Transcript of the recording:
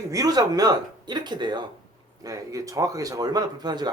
위로 잡으면 이렇게 돼요. 네, 이게 정확하게 제가 얼마나 불편한지가.